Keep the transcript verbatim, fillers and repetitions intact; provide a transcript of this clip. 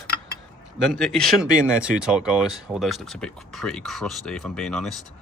Then it shouldn't be in there too tight, guys, although this looks a bit pretty crusty if I'm being honest.